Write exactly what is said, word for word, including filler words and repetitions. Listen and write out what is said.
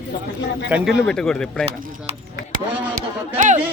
Continue పెట్టకూడదు ఎప్పుడైనా. పూలమాలతో సత్కరించి.